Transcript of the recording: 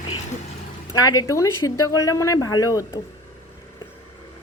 আর একটুখানি সিদ্ধ করলে মনে হয় ভালো হতো।